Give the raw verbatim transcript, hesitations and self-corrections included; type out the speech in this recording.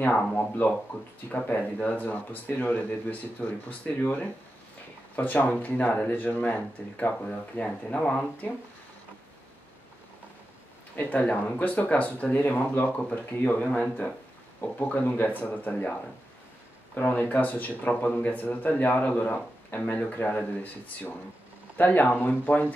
A blocco tutti i capelli della zona posteriore dei due settori posteriori, facciamo inclinare leggermente il capo del cliente in avanti e tagliamo. In questo caso taglieremo a blocco perché io ovviamente ho poca lunghezza da tagliare, però nel caso c'è troppa lunghezza da tagliare allora è meglio creare delle sezioni. Tagliamo in point.